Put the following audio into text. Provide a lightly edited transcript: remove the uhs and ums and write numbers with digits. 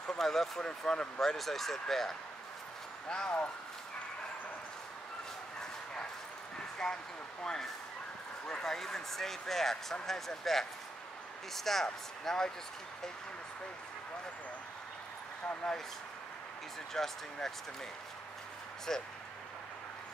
Put my left foot in front of him right as I said back. Now, he's gotten to the point where if I even say back, sometimes I'm back, he stops. Now I just keep taking the space in front of him. Look how nice he's adjusting next to me. Sit.